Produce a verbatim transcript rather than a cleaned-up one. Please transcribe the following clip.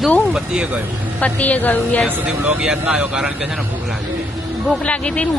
પતિએ ગયું. પતિએ ગયું, યસ. ત્યાં સુધી વ્લોગ યાદ ના આવ્યો, કારણ કે છે ને ભૂખ લાગી હતી. ભૂખ લાગી હતી.